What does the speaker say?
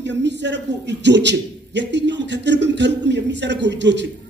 የሚዘረጉ እጆችን፣ የትኛውም ከቅርብም ከሩቅም የሚዘረጉ እጆችን።